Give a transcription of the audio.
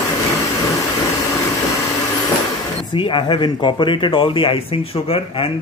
See, I have incorporated all the icing sugar and